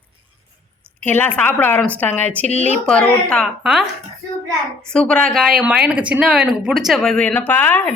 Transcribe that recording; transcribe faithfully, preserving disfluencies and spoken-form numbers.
எல்லாம் சாப்பிட ஆரம்பிச்சிட்டாங்க. சில்லி பரோட்டா. ஆ, சூப்பராக்கா. என் மகனுக்கு, சின்ன மகனுக்கு பிடிச்ச இது என்னப்பா?